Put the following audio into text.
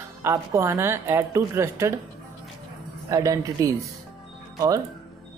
आपको आना है add to trusted identities और।